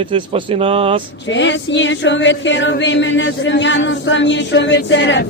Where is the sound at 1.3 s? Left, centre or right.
Left.